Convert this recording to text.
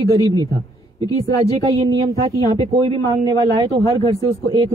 गरीब नहीं था, क्योंकि इस राज्य का ये नियम था कि यहाँ पे कोई भी मांगने वाला आए तो हर घर से उसको 1।